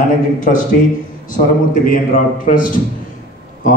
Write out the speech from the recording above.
Managing Trustee, Swaramurthy VN Rao Trust.